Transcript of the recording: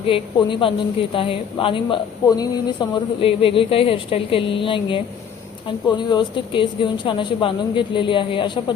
एक पोनी बांधून घेत आहे आणि पोनी मी समोर वेगळी काही हेअरस्टाईल केलेली नाही आहे आणि पोनी व्यवस्थित केस घेऊन छान अशी बांधून घेतलेली आहे. अशा.